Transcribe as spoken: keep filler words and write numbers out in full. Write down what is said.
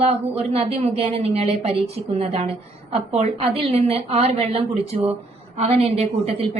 അള്ളാഹു ഒരു നദി മുഖേന നിങ്ങളെ പരീക്ഷിക്കുന്നതാണ്. അപ്പോൾ അതിൽ നിന്ന് ആർ വെള്ളം കുടിച്ചുവോ അവൻ എന്റെ കൂട്ടത്തിൽ.